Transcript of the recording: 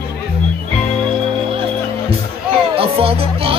I found the.